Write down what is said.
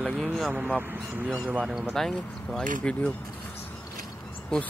लगी हुई हैं। अब हम आपको सब्जियों के बारे में बताएंगे, तो आइए वीडियो को।